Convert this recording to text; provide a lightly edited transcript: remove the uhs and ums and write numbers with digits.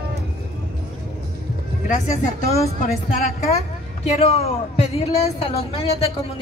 Gracias a todos por estar acá. Quiero pedirles a los medios de comunicación.